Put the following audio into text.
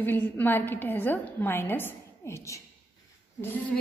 We will mark it as a minus h. This is.